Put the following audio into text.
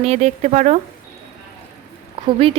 দেখতে পারো, খুবই।